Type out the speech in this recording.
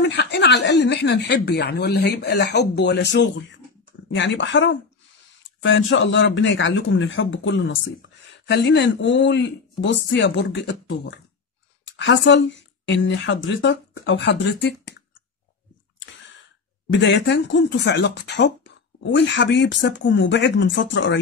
من حقنا على الأقل ان إحنا نحب يعني، ولا هيبقى لا حب ولا شغل، يعني يبقى حرام. فان شاء الله ربنا يجعل لكم من الحب كل نصيب. خلينا نقول بص يا برج الثور، حصل ان حضرتك أو حضرتك بداية كنتوا في علاقة حب، والحبيب سابكم وبعد من فترة قريبة.